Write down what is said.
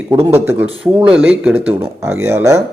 குடும்பத்துக்கு சூழலை கெடுத்து விடும். ஆகையால்